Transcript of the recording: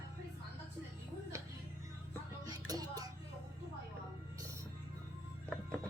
옆에 있으면 안 다치네. 니 혼자 니 여기 와 오토바이 와.